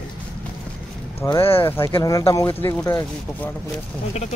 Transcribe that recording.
ଥରେ ସାଇକେଲ ହ୍ୟାଣ୍ଡେଲଟା ମଗେଇଥିଲି ଗୋଟେ, କି କପଡ଼ାଟା ପଳେଇ ଆସିଥିଲା।